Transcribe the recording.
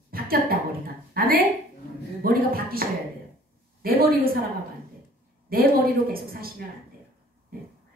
바뀌었다, 머리가. 아멘? 머리가 바뀌셔야 돼요. 내 머리로 살아가면 안 돼. 내 머리로 계속 사시면 안 돼요. 네.